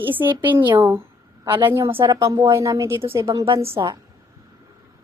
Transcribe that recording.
Isipin nyo, kala nyo masarap ang buhay namin dito sa ibang bansa.